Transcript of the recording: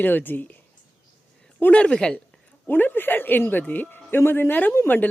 உணர்வுகள். உணர்வுகள் என்பது எமது நரம்பு மண்டல.